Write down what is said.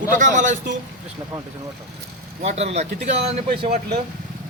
कुठं कामाला आहेस तू? Krishna foundation water. वाटरला. किती जणांनी पैसे वाटलं?